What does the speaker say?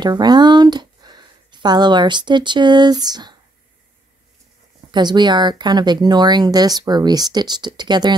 Around, follow our stitches, because we are kind of ignoring this where we stitched it together.